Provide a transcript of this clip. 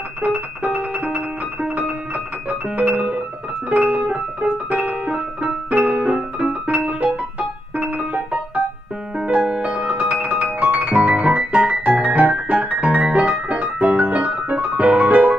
(no speech)